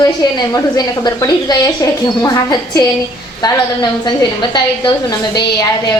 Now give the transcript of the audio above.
હશે ને મોઢું જોઈને ખબર પડી જ ગઈ હશે કે હું હાલત છે એની. તો હાલો, તમને હું સંજયને બતાવી જ દઉં છું ને અમે બે આજે.